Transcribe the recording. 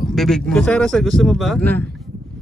Bibig mo. Kuya Cyrus, sir, gusto mo ba? Huwag na.